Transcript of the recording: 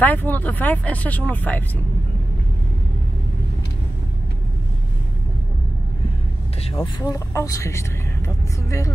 505 en 615. Het is wel voller als gisteren. Dat wil